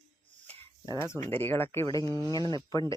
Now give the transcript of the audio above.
അതാ സുന്ദരികളൊക്കെ ഇവിടെ ഇങ്ങനെ നിൽപ്പുണ്ട്.